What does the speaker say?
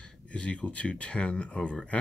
is equal to 10 over